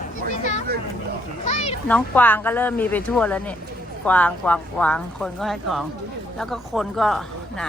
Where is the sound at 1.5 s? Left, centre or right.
Centre.